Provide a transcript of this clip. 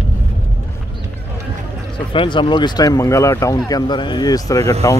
So friends, हम लोग इस टाइम मंगला टाउन के अंदर हैं। ये इस तरह का टाउन।